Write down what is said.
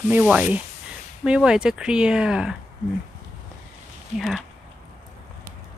ไม่ไหว ไม่ไหวจะเคลียร์ นี่ค่ะ